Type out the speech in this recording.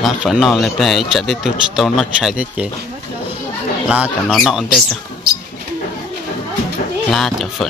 Lá phở nó là phải chạy đi tu tao nó chạy thế chị lá cho nó ổn định cho lá cho phở.